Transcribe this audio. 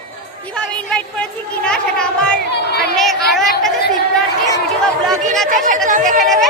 কিভাবে ইনভাইট করেছি কিনা সেটা আমার আরো একটা যে শিবরাত্রি ভিডিও ব্লগিং আছে সেটা দেখে নেবে।